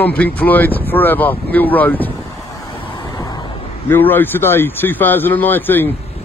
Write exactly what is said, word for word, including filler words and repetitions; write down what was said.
On Pink Floyd forever, Mill Road. Mill Road today, two thousand nineteen.